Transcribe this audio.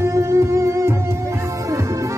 (no speech)